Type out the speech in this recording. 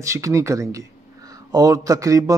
शिकनी करेंगे और तकरीबन।